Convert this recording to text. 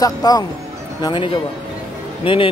Tong. Yang ini coba. Ini.